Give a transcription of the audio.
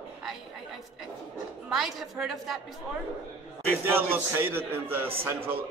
I might have heard of that before. They are located in the central